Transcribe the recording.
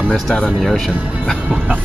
Missed out on the ocean.